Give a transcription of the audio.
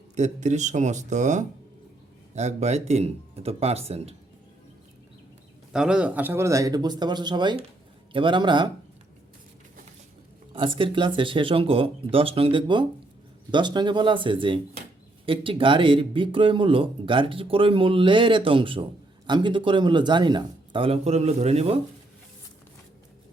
33 সমস্ত 1/3 এত পার্সেন্ট। তাহলে আশা করা যায় এটা বুঝতে পারছো সবাই। এবার আমরা আজকের ক্লাসে শেষ অঙ্ক 10 নং দেখব। 10 নংয়ে বলা আছে যে একটি গাড়ির বিক্রয় মূল্য গাড়িটির ক্রয় মূল্যের এত অংশ। আমি কিন্তু ক্রয় মূল্য জানি না, তাহলে আমি ক্রয় মূল্য ধরে নিব।